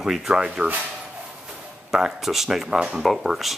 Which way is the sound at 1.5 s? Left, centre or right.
Centre.